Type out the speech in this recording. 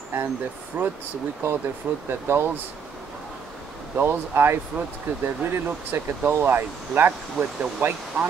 And the fruits, we call the fruit the doll's eye fruit, because they really looks like a doll eye, black with the white on.